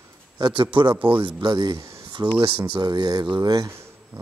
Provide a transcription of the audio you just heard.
Had to put up all these bloody fluorescents over here everywhere.